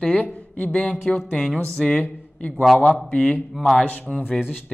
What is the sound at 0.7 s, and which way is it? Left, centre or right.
Speech, centre.